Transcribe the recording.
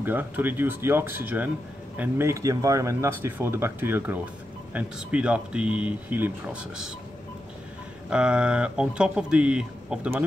To reduce the oxygen and make the environment nasty for the bacterial growth and to speed up the healing process. On top of the